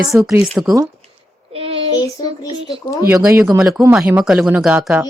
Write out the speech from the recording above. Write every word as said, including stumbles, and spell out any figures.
యేసుక్రీస్తుకు యేసుక్రీస్తుకు యుగయుగములకు మహిమ కలుగునుగాక.